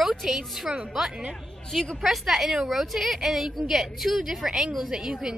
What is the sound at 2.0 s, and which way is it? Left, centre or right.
A woman's voice, centre.